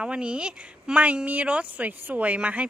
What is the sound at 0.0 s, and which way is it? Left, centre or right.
Speech, centre.